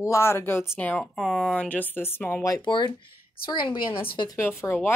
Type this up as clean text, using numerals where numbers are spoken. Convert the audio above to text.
A lot of goatsnail on just this small whiteboard. So we're going to be in this fifth wheel for a while.